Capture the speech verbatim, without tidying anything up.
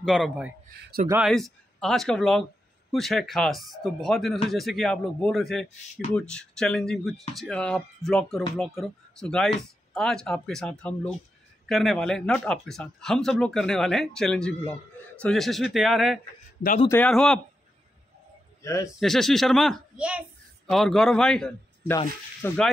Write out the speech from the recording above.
गौरव भाई। So guys, आज का व्लॉग कुछ है खास। तो बहुत दिनों से जैसे कि आप लोग बोल रहे थे कि कुछ चैलेंजिंग कुछ आप व्लॉग करो व्लॉग करो। सो गाइस, आज आपके साथ हम लोग करने वाले हैं, नॉट आपके साथ, हम सब लोग करने वाले हैं चैलेंजिंग व्लॉग। सो यशस्वी तैयार है? दादू तैयार हो आप? यस। यशस्वी शर्मा? यस। और गौरव भाई? Done. So guys.